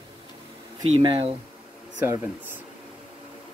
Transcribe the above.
Female servants.